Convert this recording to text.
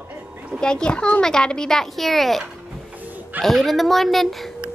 We got to get home. I got to be back here at 8 in the morning.